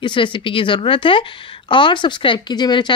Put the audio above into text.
इस रेसिपी की ज़रूरत है। और सब्सक्राइब कीजिए मेरे चैनल।